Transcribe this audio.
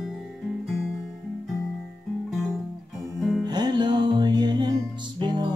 Hello, yeah, it's been a